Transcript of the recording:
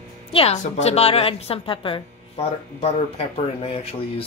Yeah, some butter and some pepper. Butter, pepper, and I actually used